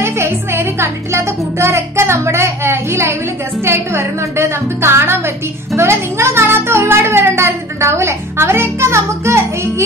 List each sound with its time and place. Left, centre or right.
0.0 s music: right
3.6 s speech: right
5.8 s music: right